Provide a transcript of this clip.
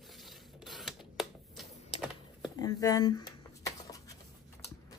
And then